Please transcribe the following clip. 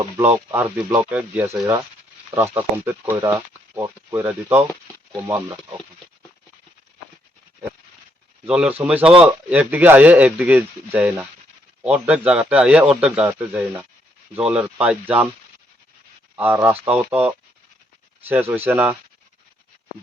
Block, RD ব্লকে গিয়া চাইরা রাস্তা কমপ্লিট কইরা দিত কমু আমরা। জলের সমস্যাও একদিকে আয়ে, একদিকে যায় না। অর্ধেক জায়গাতে আয়ে, অর্ধেক জায়গাতে যায় না। জলের পাইপ জাম, আর রাস্তাও তো শেষ হইছে না।